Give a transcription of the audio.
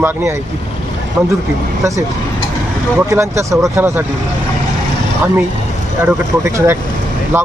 मागणी आहे ती मंजूर केली. तसेच वकिलांच्या संरक्षणासाठी आम्ही advocate protection act लागू.